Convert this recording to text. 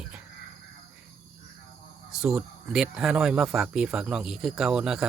สูตรเด็ดฮานอยมาฝากพี่ฝากน้องอีกคือเก่านะครับ